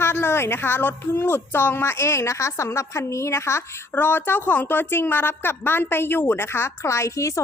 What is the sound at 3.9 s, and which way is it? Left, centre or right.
A woman's voice, left.